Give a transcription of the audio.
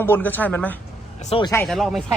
างบนก็ใช่มันไหม โซ่ใช่แต่ลอกไม่ใช่